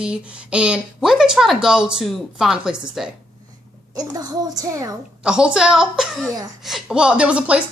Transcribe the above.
And where'd they try to go to find a place to stay? In the hotel. A hotel? Yeah. Well, there was a place.